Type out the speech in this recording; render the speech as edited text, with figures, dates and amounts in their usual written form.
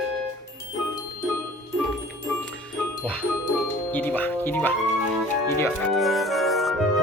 와, 이리 와, 이리 와, 이리 와.